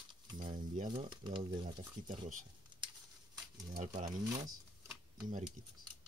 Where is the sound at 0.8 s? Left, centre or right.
Centre.